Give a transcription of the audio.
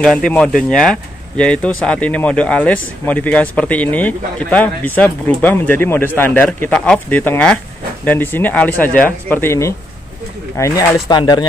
Ganti modenya, yaitu saat ini mode alis modifikasi seperti ini, kita bisa berubah menjadi mode standar. Kita off di tengah dan di sini alis saja seperti ini. Nah, ini alis standarnya.